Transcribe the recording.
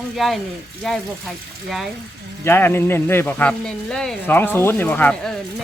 ยายนี่ยายบ่ขยาย ย้ายอันนี้เน้นเลยบ่ครับ เน้นๆเลยล่ะ 20นี่บ่ครับ เออ